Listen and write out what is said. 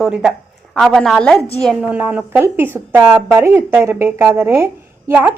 ತೋರಿದ. ಅವನ ಅಲರ್ಜಿಯನ್ನು ನಾನು ಕಲ್ಪಿಸುತ್ತಾ ಬರೆಯುತ್ತಾ ಇರಬೇಕಾದರೆ ಯಾಕೆ?